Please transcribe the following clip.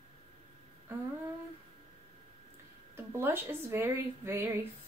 The blush is very, very